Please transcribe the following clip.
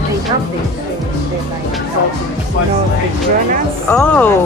They have the like, you know, the Jonas. Oh.